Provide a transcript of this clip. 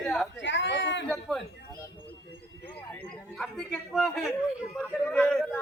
पण.